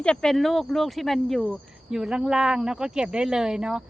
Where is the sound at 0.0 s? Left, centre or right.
Centre.